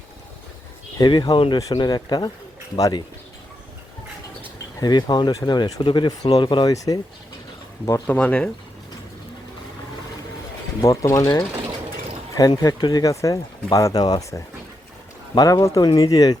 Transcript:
Heavy ফাউন্ডেশনের একটা বাড়ি। হেভি ফাউন্ডেশনের বাড়ি, শুধু করে ফ্লোর করা হয়েছে। বর্তমানে ফ্যান ফ্যাক্টরির কাছে ভাড়া দেওয়া আছে। ভাড়া বলতে উনি নিজে।